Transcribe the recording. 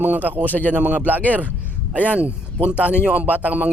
Mga kakusa dyan ng mga vlogger. Ayan, puntahan ninyo ang Batang.